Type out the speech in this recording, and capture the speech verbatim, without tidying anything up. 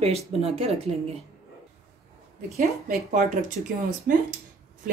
Paste बना के रख लेंगे। देखिए मैं एक पॉट रख चुकी हूँ, उसमें।